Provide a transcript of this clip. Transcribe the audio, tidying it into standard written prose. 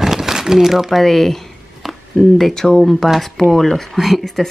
Mi ropa de chompas, polos. Estas.